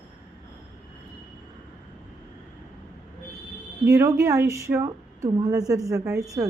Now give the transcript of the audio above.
निरोगी आयुष्य तुम्हाला जर जगायचं.